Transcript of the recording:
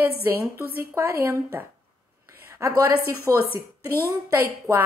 340. Agora, se fosse 34